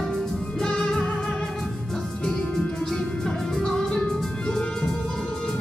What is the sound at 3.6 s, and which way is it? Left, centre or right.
Music, centre.